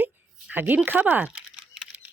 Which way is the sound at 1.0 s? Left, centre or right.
Right.